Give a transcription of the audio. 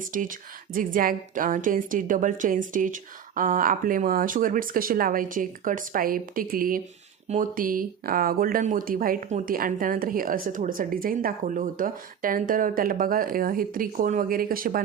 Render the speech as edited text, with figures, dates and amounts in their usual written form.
Stitch, zigzag chain stitch, double chain stitch, आपले sugar beads कसे लावायचे, cuts pipe, टिकली, मोती, गोल्डन मोती, व्हाईट मोती आणि त्यानंतर हे असं थोडंसं डिझाईन दाखवलं होतं. त्यानंतर त्याला बघा, हे त्रिकोण वगैरे कसे.